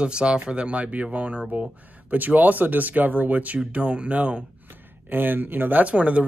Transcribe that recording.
Of software that might be vulnerable, but you also discover what you don't know. And, you know, that's one of the